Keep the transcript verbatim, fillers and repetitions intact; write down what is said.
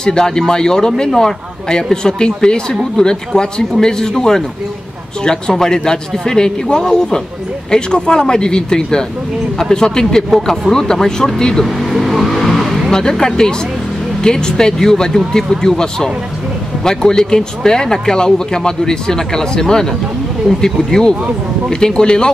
Cidade maior ou menor. Aí a pessoa tem pêssego durante quatro, cinco meses do ano, já que são variedades diferentes, igual a uva. É isso que eu falo há mais de vinte, trinta anos. A pessoa tem que ter pouca fruta, mas sortido. Não adianta o cara ter quinhentos pés de uva de um tipo de uva só. Vai colher quinhentos pés naquela uva que amadureceu naquela semana, um tipo de uva. Ele tem que colher logo.